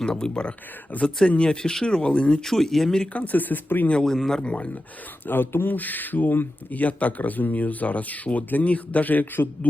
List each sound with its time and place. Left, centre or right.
0.0 s speech: centre
0.9 s speech: left
1.4 s speech: left
2.4 s speech: centre
3.1 s speech: left
4.0 s speech: centre
4.5 s speech: left
5.2 s speech: left
5.7 s speech: left